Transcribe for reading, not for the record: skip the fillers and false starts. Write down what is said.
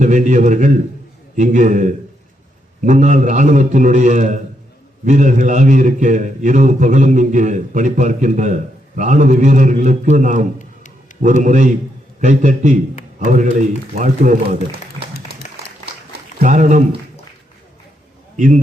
வேண்டியவர்கள் இங்கு முன்னாள் இராணுவத்தினுடைய வீரர்களாக இருக்க இரவு பகலும் இங்கு பணிபார்க்கின்ற இராணுவ வீரர்களுக்கு நாம் ஒரு முறை கைத்தட்டி அவர்களை வாழ்த்துவோமாக. காரணம், இந்த